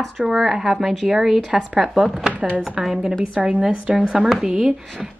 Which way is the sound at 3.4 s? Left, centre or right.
Centre.